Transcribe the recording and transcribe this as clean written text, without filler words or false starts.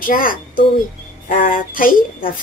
Ra tôi thấy là.